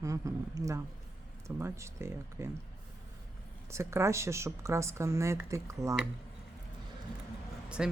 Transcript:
Угу, да. То бачите, як він. Це краще, щоб краска не текла. Це